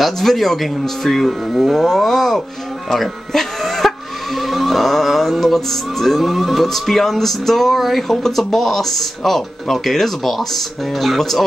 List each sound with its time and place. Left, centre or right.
0.0 s music: centre
2.9 s speech: centre
4.4 s music: centre